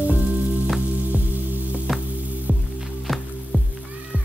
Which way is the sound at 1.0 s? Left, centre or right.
Right.